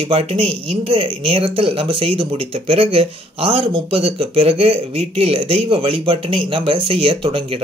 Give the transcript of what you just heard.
வழிபாட்டினை இன்றைய நேரத்தில் நம்ம செய்து முடித்த பிறகு 6:30க்கு பிறகு வீட்டில் தெய்வ வழிபாட்டினை நம்ம செய்ய தொடங்கிடலாம்.